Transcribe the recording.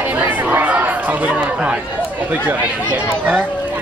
I don't want to cry. I'll pick you up if you can. Huh?